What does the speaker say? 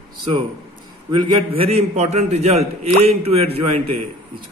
So we'll get very important result, A into adjoint A.